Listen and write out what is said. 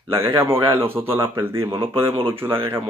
La guerra moral nosotros la perdimos. No podemos luchar una guerra moral.